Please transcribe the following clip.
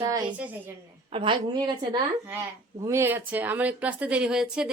তাই? সেই জন্য। আর ভাই ঘুমিয়ে গেছে না? হ্যাঁ, ঘুমিয়ে গেছে। আমার একটু আসতে দেরি হয়েছে।